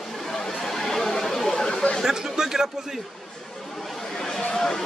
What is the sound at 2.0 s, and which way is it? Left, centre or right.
Speech, centre.